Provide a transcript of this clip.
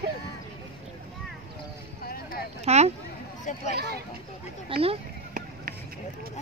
Ha? Isa pa, isa pa. Ano?